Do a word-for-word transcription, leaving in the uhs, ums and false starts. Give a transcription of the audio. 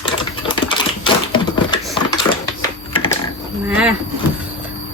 มา